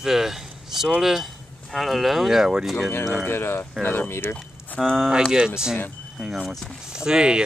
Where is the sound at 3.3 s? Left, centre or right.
Left.